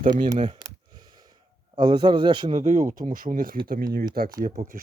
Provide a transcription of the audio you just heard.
Вітаміни. Але зараз я ще не даю, тому що в них вітамінів і так є поки.